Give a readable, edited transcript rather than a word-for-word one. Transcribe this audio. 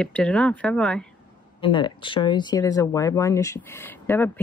Tipped it enough, have I? And that it shows here there's a waveline. You should have a